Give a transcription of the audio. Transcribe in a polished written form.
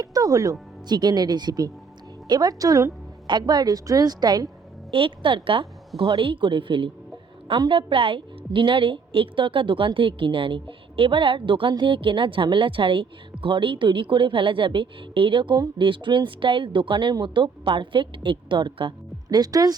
তো হলো চিকেনের রেসিপি। এবার চলুন একবার restaurant style egg তড়কা ঘরেই করে ফেলি। আমরা প্রায় ডিনারে এগ তড়কা দোকান থেকে কিনে আনি। এবার আর দোকান থেকে কেনার ঝামেলা ছাড়াই ঘরেই তৈরি করে ফেলা যাবে এইরকম রেস্টুরেন্ট স্টাইল দোকানের মতো পারফেক্ট এগ তড়কা। রেস্টুরেন্ট।